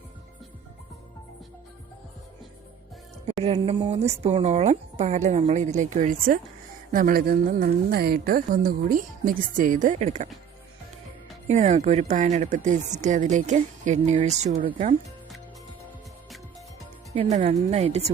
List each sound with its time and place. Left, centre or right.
3.4 s a woman's voice: centre
11.4 s speech: right
17.1 s speech: right